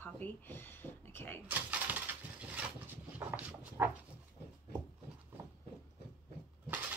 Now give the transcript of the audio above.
Coffee. Okay.